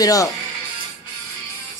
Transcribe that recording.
It up.